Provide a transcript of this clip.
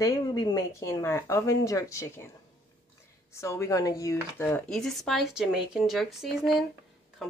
Today we'll be making my oven jerk chicken. So we're going to use the Easispice Jamaican Jerk Seasoning.